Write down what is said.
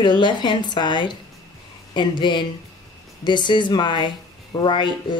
The left hand side, and then this is my right.